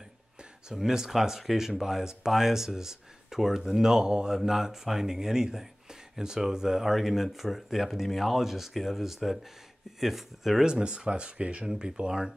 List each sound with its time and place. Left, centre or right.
0.7 s speech: centre
10.6 s speech: right